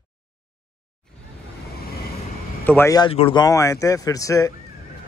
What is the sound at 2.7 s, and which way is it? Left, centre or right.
Speech, centre.